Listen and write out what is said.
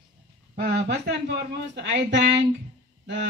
First and foremost, I thank the